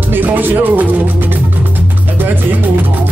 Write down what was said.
Ni mo ṣe o, ẹgbẹ́ tí mo mọ̀.